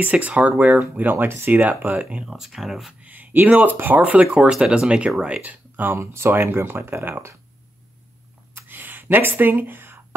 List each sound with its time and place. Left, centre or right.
0.0 s speech: right
0.9 s speech: right
2.2 s speech: centre
2.9 s speech: right
3.7 s speech: right
4.0 s speech: right
4.4 s speech: centre; by 5.9 s right
5.9 s speech: right
8.5 s a sound: right